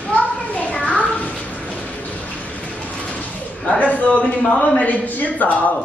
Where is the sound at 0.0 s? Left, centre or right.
Left.